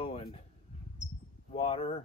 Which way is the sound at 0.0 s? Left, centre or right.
Centre.